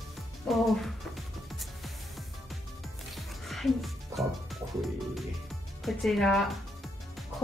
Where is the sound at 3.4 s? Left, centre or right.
Centre.